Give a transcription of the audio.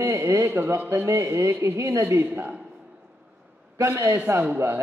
एक वक्त में एक ही नबी था। कम ऐसा हुआ है।